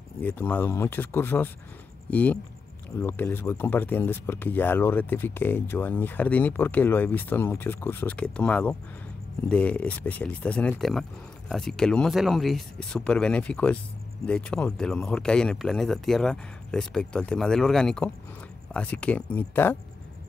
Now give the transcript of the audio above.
He tomado muchos cursos y lo que les voy compartiendo es porque ya lo rectifiqué yo en mi jardín y porque lo he visto en muchos cursos que he tomado de especialistas en el tema. Así que el humus de lombriz es súper benéfico, es de hecho de lo mejor que hay en el planeta Tierra respecto al tema del orgánico. Así que mitad